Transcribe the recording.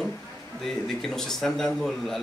De que nos están dando.